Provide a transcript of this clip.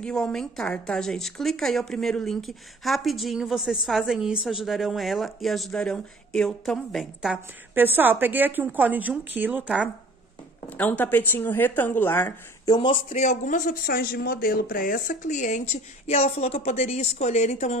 Aumentar, tá, gente? Clica aí o primeiro link, rapidinho, vocês fazem isso, ajudarão ela e ajudarão eu também, tá? Pessoal, peguei aqui um cone de 1 quilo, tá? É um tapetinho retangular. Eu mostrei algumas opções de modelo para essa cliente e ela falou que eu poderia escolher, então.